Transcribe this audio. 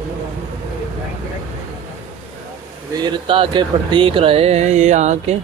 वीरता के प्रतीक रहे हैं ये यहाँ के।